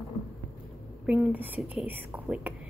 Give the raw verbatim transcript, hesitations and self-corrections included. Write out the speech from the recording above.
Bring me the suitcase, quick.